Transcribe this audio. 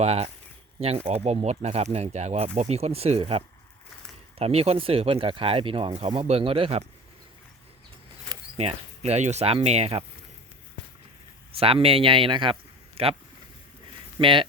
ว่ายังออกบ่หมดนะครับ เนื่องจากว่าบ่มีคนซื้อครับ ถ้ามีคนซื้อเพิ่นก็ขายพี่น้องเขามาเบิ่งเอาเด้อครับ เนี่ยเหลืออยู่สามแม่ครับ สามแม่ใหญ่นะครับ กับ แม่